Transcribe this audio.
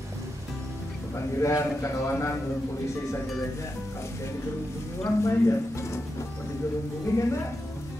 Kepandiran, kakawanan, buhan polisi sagalanya, kalau pian digerubungi urang banyak. Kalau digerubungi kena.